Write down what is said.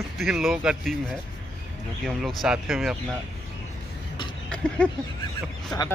तीन लोगों का टीम है जो कि हम लोग साथ में अपना।